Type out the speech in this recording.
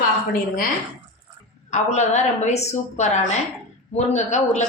Of பண்ணிடுங்க. அவ்வளோதான், ரொம்பவே சூப்பரான முருங்கைக்காய் உருளை.